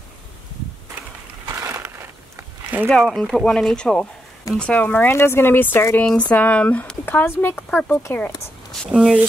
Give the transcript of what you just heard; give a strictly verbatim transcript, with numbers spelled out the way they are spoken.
There you go, and put one in each hole. And so Miranda's gonna be starting some cosmic purple carrots. And you're just